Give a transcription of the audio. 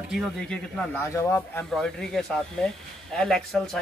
की तो देखिए कितना लाजवाब एम्ब्रॉयडरी के साथ में LXL।